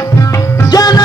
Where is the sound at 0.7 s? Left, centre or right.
Left.